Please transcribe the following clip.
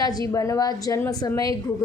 માતાજી બનવા જન્મ સમયે.